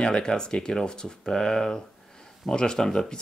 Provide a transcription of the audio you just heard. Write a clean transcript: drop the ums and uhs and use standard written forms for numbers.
Lekarskie kierowców.pl. Możesz tam zapisać.